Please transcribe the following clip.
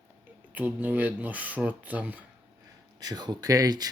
Тут не видно, що там, чи хокей, чи.